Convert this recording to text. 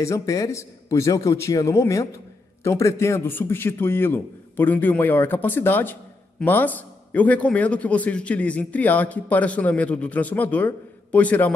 Amperes, pois é o que eu tinha no momento. Então pretendo substituí-lo por um de maior capacidade, mas eu recomendo que vocês utilizem triac para acionamento do transformador, pois será